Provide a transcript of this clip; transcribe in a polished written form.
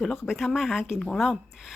ลาวก็ไปทำมาหากินของลาว